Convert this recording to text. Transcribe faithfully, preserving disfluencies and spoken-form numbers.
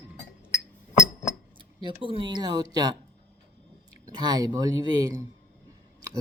เดี๋ยวพรุ่งนี้เราจะ ถ่ายบริเวณ